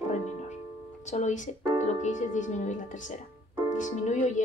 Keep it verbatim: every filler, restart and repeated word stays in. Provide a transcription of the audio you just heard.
Re menor. Solo hice, lo que hice es disminuir la tercera. Disminuyo y